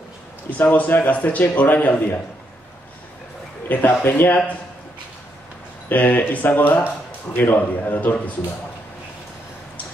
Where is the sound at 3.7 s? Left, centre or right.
Left.